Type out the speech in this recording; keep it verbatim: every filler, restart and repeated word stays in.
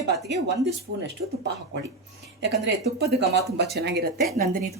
ಬಾತಿಗೆ ಒಂದು ಸ್ಪೂನಷ್ಟು ತುಪ್ಪ ಹಾಕ್ಕೊಳ್ಳಿ, ಯಾಕಂದರೆ ತುಪ್ಪದ ಘಮ ತುಂಬ ಚೆನ್ನಾಗಿರುತ್ತೆ. ನಂದಿನಿ.